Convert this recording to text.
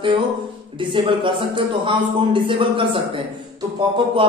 हो, डिसेबल कर सकते हो? तो हाँ, उसको हम डिसेबल कर सकते हैं। तो पॉपअप को।